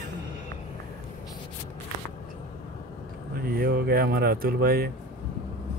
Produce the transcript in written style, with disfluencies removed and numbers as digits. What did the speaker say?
ये हो गया हमारा अतुल भाई।